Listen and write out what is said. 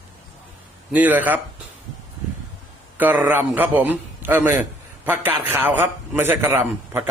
นี่เลยครับ กระหล่ำครับผม เออไม่ผักกาดขาวครับ ไม่ใช่กระหล่ำผัก